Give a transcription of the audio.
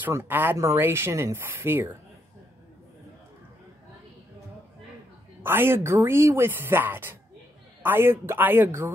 From admiration and fear. I agree with that. I agree.